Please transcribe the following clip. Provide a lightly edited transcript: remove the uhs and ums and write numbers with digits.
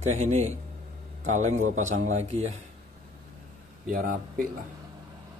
Oke, ini kaleng gua pasang lagi ya, biar rapi lah.